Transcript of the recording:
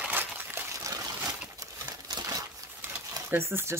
This is just